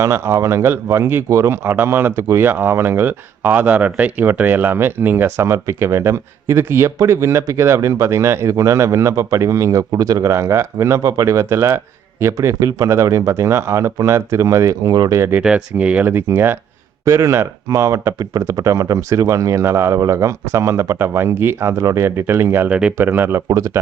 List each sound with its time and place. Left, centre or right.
0.0 s speech: right
15.1 s speech: right
15.4 s speech: centre
16.0 s speech: right
22.7 s speech: centre
23.0 s speech: right
23.5 s speech: right